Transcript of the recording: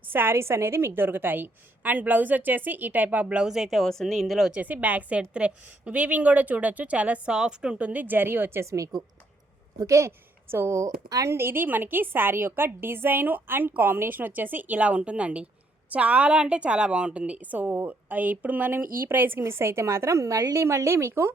శారీస్ అనేది మీకు దొరుకుతాయి. అండ్ బ్లౌజ్ వచ్చేసి ఈ type of blouse అయితే వస్తుంది. ఇందులో వచ్చేసి back side weaving కూడా చూడొచ్చు, చాలా సాఫ్ట్ ఉంటుంది జరీ వచ్చేసి మీకు. Okay, so and ఇది మనకి శారీ యొక్క design and combination వచ్చేసి ఇలా ఉంటుందండి. చాలా అంటే చాలా బాగుంటుంది. సో ఇప్పుడు మనం ఈ ప్రైస్కి మిస్ అయితే మాత్రం మళ్ళీ మళ్ళీ మీకు.